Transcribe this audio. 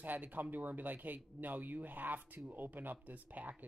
Had to come to her and be like, hey, no, you have to open up this package.